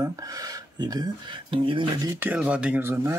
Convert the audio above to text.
இது நீங்கள் இதில் டீட்டெயில் பார்த்தீங்கன்னு சொன்னால்.